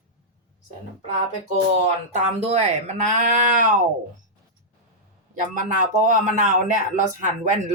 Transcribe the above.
ใส่น้ำปลาไปก่อนตามด้วยมะนาว ยำมะนาวเพราะว่ามะนาวเนี่ยเราหั่นแว่น